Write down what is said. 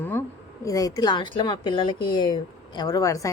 ఇదైతే లాస్ట్లో మా పిల్లలకి ఎవరు వరుస.